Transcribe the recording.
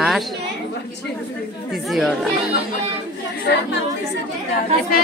Diziyorlar.